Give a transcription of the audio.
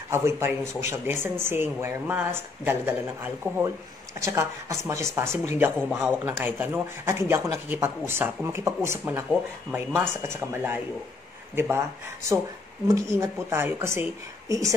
Avoid pa rin yung social distancing, wear mask, dala-dala ng alcohol. At saka, as much as possible, hindi ako humahawak ng kahit ano at hindi ako nakikipag-usap. Kung makipag-usap man ako, may mask at saka malayo. 'Di ba? So, mag-iingat po tayo kasi iisa